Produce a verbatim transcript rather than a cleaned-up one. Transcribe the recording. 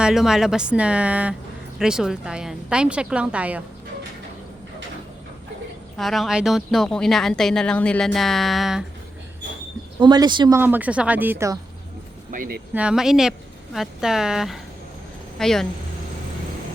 Lumalabas na resulta yan. Time check lang tayo. Parang I don't know kung inaantay na lang nila na umalis yung mga magsasaka dito. Mainit. Na mainip at ah, ayun.